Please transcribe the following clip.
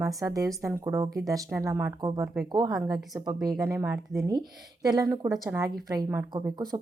ದೇವಸ್ಥಾನ ಕೂಡ ಹೋಗಿ ದರ್ಶನ ಎಲ್ಲ ಮಾಡ್ಕೊಬರ್ಬೇಕು. ಹಾಗಾಗಿ ಸ್ವಲ್ಪ ಬೇಗನೆ ಮಾಡ್ತಿದ್ದೀನಿ. ಇದೆಲ್ಲನೂ ಕೂಡ ಚೆನ್ನಾಗಿ ಫ್ರೈ ಮಾಡ್ಕೋಬೇಕು.